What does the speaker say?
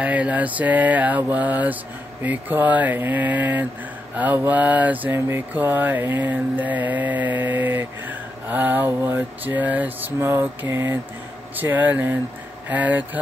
I said I was recording. I wasn't recording late. I was just smoking, chilling, had a